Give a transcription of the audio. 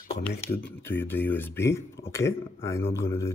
Connected to the USB. Okay, I'm not gonna do it.